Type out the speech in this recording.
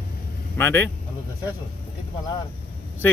¿Mande? A los decesos, poquito para lavar. Sí.